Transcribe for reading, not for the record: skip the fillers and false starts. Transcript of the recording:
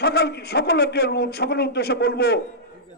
সকলের উদ্দেশ্যে বলবো।